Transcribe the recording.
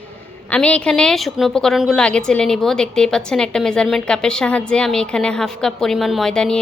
আমি এখানে শুকনো উপকরণগুলো আগে চেলে নিব। দেখতেই পাচ্ছেন একটা মেজারমেন্ট কাপের সাহায্যে আমি এখানে হাফ কাপ পরিমাণ ময়দা নিয়ে